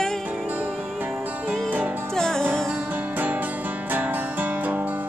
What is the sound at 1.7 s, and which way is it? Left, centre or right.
Music, right.